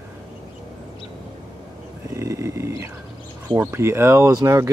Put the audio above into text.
The 4PL is now good.